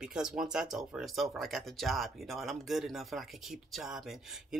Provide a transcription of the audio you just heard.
Because once that's over, it's over. I got the job, and I'm good enough and I can keep the job. And,